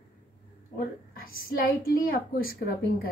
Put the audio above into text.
और स्लाइटली आपको स्क्रबिंग करना।